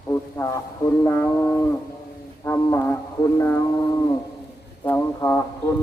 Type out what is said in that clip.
Buddhaguṇaṃ, dhammaguṇaṃ, saṅghaguṇaṃ.